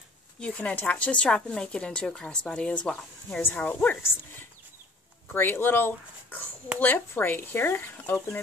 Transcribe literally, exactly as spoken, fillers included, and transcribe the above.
You can attach a strap and make it into a crossbody as well. Here's how it works. Great little clip right here. Open it.